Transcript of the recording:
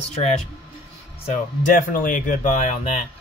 Trash. So definitely a good buy on that.